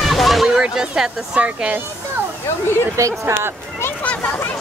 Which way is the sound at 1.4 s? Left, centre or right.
Right.